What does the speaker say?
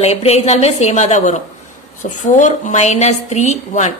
எப்படி எழுதினாலுமே சேமா தான் வரும். So 4 minus 3 1.